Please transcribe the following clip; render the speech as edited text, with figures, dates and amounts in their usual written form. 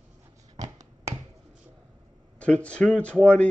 To 220.